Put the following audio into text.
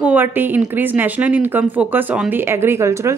Poverty, increase national income, focus on the agricultural.